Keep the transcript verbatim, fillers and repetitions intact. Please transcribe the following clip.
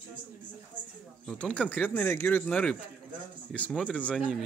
Вот он конкретно реагирует на рыб и смотрит за ними.